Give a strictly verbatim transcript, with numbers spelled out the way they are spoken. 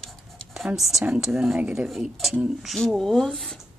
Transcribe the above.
times ten to the negative eighteen joules.